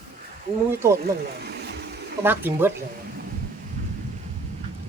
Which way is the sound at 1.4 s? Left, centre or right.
Right.